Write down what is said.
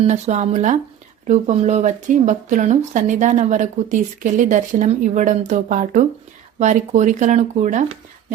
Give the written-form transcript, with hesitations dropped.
ఉన్న స్వాముల రూపంలో వచ్చి భక్తులను సన్నిధానం వరకు తీసుకెళ్లి దర్శనం ఇవ్వడంతో పాటు వారి కోరికలను కూడా.